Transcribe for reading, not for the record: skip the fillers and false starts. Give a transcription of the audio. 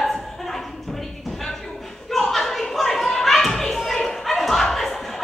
And I didn't do anything to hurt you. You're utterly horrid and beastly and heartless.